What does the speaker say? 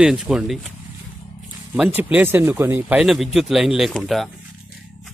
ఎంచుకోండి. మంచి ప్లేస్ ఎన్నుకొని పైన విద్యుత్ లైన్ లేకుండా.